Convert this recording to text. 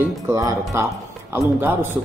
Bem claro, tá? Alongar o seu